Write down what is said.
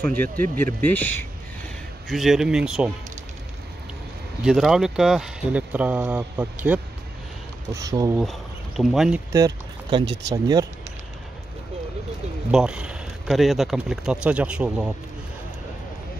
17, 1.5, 150 000 сом. Гидравлика, электропакет, ушул туманниктер, кондиционер бар. Кореяда комплектация жакшы болот.